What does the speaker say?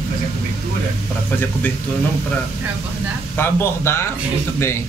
Fazer a cobertura? Para fazer a cobertura, não para Para abordar? Para abordar, muito bem.